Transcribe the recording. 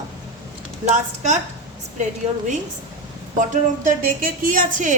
Last card, spread your wings. Bottom of the ডেকে কি আছে?